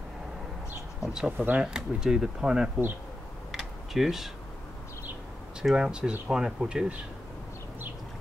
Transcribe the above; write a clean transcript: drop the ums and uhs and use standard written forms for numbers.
On top of that, we do the pineapple juice, 2 ounces of pineapple juice.